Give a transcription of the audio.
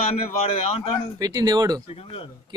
వాడు ఏమంటాడు? పెట్టింది ఎవడు?